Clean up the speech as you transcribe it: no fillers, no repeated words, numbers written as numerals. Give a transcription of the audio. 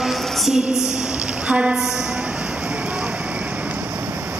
7、8。